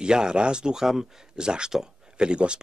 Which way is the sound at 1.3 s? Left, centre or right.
Right.